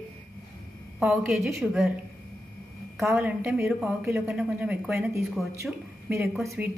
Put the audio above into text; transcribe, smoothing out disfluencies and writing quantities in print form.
పావు KG sugar. కావాలంటే మీరు పావు కిలో కన్నా కొంచెం ఎక్కువైనా తీసుకోవచ్చు, మీరు ఎక్కువ స్వీట్.